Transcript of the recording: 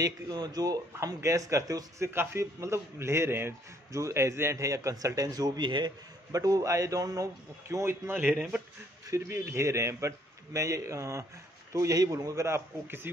एक जो हम गैस करते हैं उससे काफ़ी मतलब ले रहे हैं जो एजेंट है या कंसल्टेंट जो भी है, बट वो I don't know क्यों इतना ले रहे हैं, बट फिर भी ले रहे हैं। बट मैं ये तो यही बोलूँगा, अगर आपको किसी।